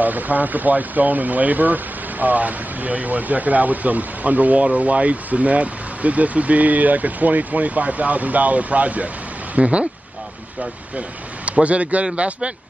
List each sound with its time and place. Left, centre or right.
0.0 s speech: right